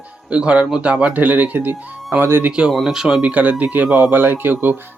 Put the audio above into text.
ওই ঘড়ার মধ্যে আবার ঢেলে রেখে দিই। আমাদের এদিকেও অনেক সময় বিকালের দিকে বা অবেলায় কেউ কেউ।